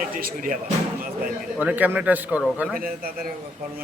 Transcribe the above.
Test করি আবার মাছ বাইর করে। ওখানে কেমনে টেস্ট করো ওখানে? ওখানে তাদের।